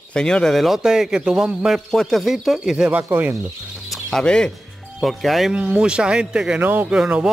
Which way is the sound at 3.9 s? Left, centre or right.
Centre.